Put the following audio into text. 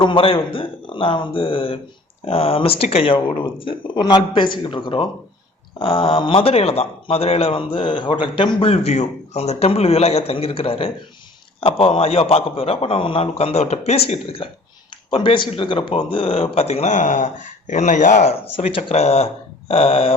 முறை வந்து நான் வந்து மிஸ்டிக் ஐயாவோடு வந்து ஒரு நாள் பேசிக்கிட்டு இருக்கிறோம். மதுரையில் தான். மதுரையில் வந்து hotel temple view, அந்த டெம்பிள் வியூவில் ஐயா தங்கியிருக்கிறாரு. அப்போ ஐயா பார்க்க போயிடுறோம். அப்போ நான் ஒரு நாள் உட்காந்து அவர்கிட்ட பேசிக்கிட்டு இருக்கிறேன். இப்போ பேசிக்கிட்டு இருக்கிறப்போ வந்து பார்த்திங்கன்னா, என்னய்யா ஸ்ரீசக்கர